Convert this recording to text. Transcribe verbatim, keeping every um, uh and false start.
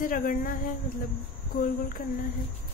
रगड़ना है, मतलब गोल गोल करना है।